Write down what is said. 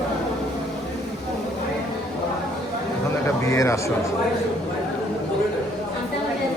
এখন এটা বিয়ের আসর।